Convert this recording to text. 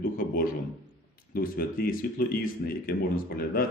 Духа Божого. Дух Святий, світло істини, яке можна споглядати.